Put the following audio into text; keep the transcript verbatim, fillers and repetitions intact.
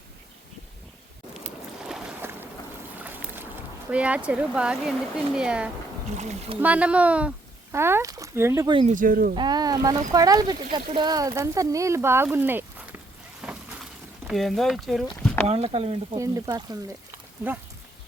పోయా చెరువు బాగా ఎండిపోయింది. మనము ఆ? ఎండిపోయింది చెరువు. ఆ, మనం కొడాలు పెట్టేటప్పుడు అదంతా నీళ్ళు బాగున్నాయి. ఏందో ఈ చెరువు వానల కాలం ఎండిపోతుంది. ఎండిపోతుంది. ఇందా.